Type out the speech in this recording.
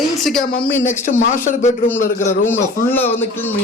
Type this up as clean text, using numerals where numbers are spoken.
Mummy next master பெட்ரூமில் இருக்கிற ரூமை ஃபுல்லாக வந்து க்ளீன் பண்ணி.